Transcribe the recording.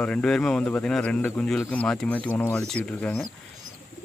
ரெண்டு பேருமே வந்து பார்த்திங்கன்னா ரெண்டு குஞ்சுகளுக்கும் மாற்றி மாற்றி உணவு அளிச்சுக்கிட்டு இருக்காங்க.